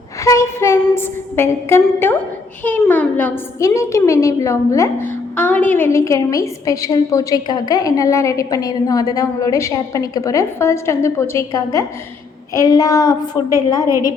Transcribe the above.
Hi friends, welcome to Hema vlogs. இன்றைக்கி mini vlogல ஆடி வெள்ளிக்கிழமை ஸ்பெஷல் பூஜைக்காக என்னெல்லாம் ரெடி பண்ணியிருந்தோம் அதை தான் உங்களோட ஷேர் பண்ணிக்க போகிறேன். ஃபர்ஸ்ட் வந்து பூஜைக்காக எல்லா ஃபுட்டெல்லாம் ரெடி.